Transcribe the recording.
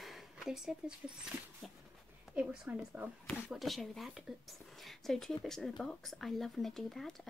They said this was, yeah, it was signed as well. I forgot to show you that. Oops. So two books in the box. I love when they do that.